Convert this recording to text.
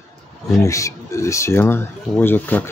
У них сено возят как.